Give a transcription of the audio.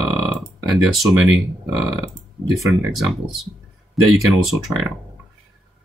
And there are so many different examples that you can also try out.